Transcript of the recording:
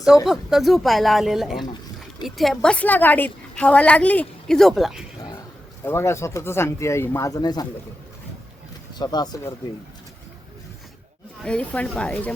तो फक्त झोपायला आलेला आहे. इथे बसला गाडीत, हवा लागली की झोपला. हे बघा, स्वतःच सांगते आई, माझं नाही सांगत, स्वतः असं करते. Elephant park. याच्या.